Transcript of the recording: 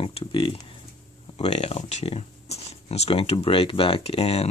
To be way out here. It's going to break back in.